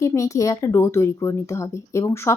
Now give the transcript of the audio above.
মেখে একটা ডো তৈরি করে নিতে হবে এবং সব।